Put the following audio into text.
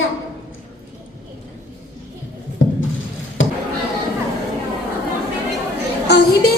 અહીં બે.